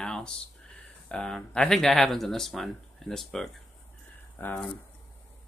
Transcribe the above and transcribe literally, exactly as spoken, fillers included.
House. Um, I think that happens in this one, in this book. Um,